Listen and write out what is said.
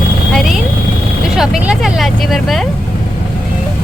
अरिन, तू शॉपिंगला चालला आजी बरोबर?